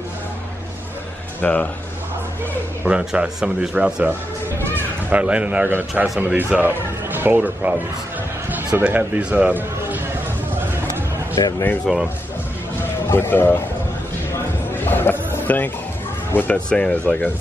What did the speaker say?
We're gonna try some of these routes out. All right, Landon and I are gonna try some of these boulder problems. So they have these, they have names on them with, I think what that's saying is like